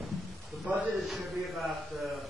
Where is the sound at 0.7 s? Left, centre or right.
Right.